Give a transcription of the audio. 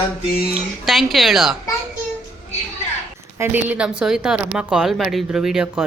Thank you ಹೇಳು. And ಇಲ್ಲಿ ನಮ್ಮ ಸೋಹಿತಾ ಅವರಮ್ಮ ಕಾಲ್ ಮಾಡಿದ್ರು, ವಿಡಿಯೋ ಕಾಲ್.